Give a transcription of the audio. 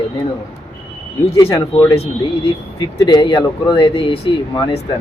నేను యూజ్ చేశాను 4 డేస్ నుండి. ఇది 5th day. ఇవాళ ఒక్కరోజు అయితే చేసి మానేస్తాను.